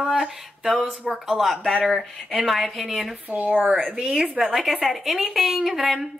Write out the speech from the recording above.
Those work a lot better in my opinion for these. But like I said, anything that I'm